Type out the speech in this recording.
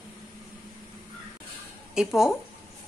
இப்போ.